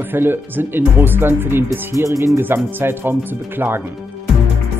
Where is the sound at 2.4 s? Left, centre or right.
Right.